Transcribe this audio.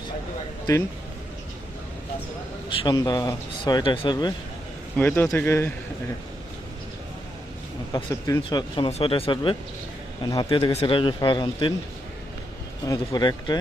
3, সন্ধ্যা 6টায় ছাড়বে। বেতুয়া থেকে কাসেফ 3 সন্ধ্যা 6টায় ছাড়বে। হাতিয়া থেকে ছেড়ে আসবে ফারহান 3 দুপুর 1টায়।